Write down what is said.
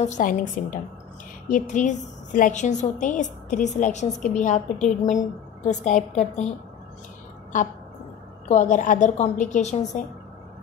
Of sign and symptom. ये three selections होते हैं, इस थ्री सिलेक्शंस के बिहाफ पे ट्रीटमेंट प्रिस्क्राइब करते हैं। आपको अगर अदर कॉम्प्लिकेशंस है।